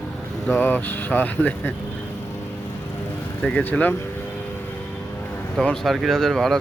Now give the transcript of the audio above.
10 সালে গেছিলাম, তখন সার্কিট হাউসের ভাড়া।